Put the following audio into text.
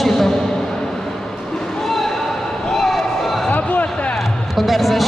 Удар.